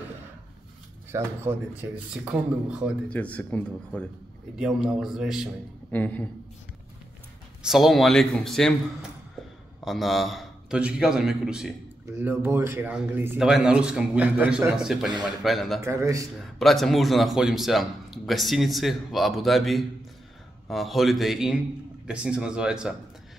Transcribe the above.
Сейчас выходит, через секунду выходит. Через секунду выходит. Идем на взвешивание. Салому алейкум всем. Ана тоҷикӣ гап занем ё русӣ? Любой хел, английский. Давай на русском будем говорить, чтобы нас все понимали, правильно, да? Конечно. Братья, мы уже находимся в гостинице в Абу-Даби, Holiday Inn. Гостиница называется.